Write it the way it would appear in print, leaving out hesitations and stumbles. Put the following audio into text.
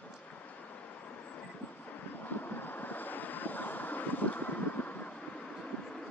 (no speech)